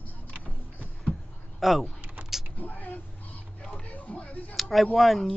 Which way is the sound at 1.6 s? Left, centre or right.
Centre.